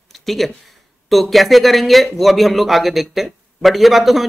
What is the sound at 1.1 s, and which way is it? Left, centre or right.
A man's voice, centre.